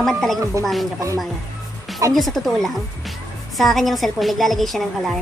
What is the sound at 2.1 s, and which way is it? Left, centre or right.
A woman's voice, centre.